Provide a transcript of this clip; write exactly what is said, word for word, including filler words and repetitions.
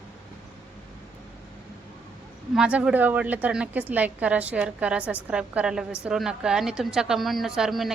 माझा व्हिडिओ आवडला तर नक्कीच लाईक करा, शेअर करा, सबस्क्राईब करायला विसरू नका आणि तुमच्या कमेंटनुसार मी.